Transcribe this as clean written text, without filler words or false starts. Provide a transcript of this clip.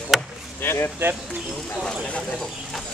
7 7